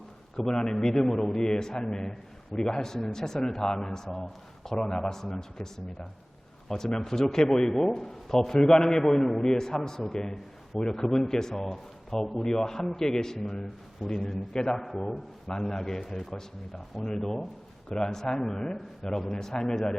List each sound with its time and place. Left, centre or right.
0.3 s a man's voice: centre
14.8 s a man's voice: centre